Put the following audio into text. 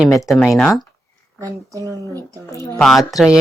నిమిత్తమైన ఘనత నిమిత్తమైన పాత్ర.